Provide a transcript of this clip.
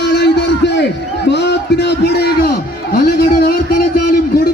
ഇധർ say ബാത്ന പടേഗ. അലകടൽ ആർത്തലച്ചാലും.